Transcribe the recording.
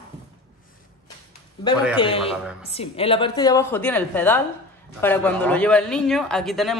Vemos que sí, en la parte de abajo tiene el pedal para cuando lo lleva el niño. Aquí tenemos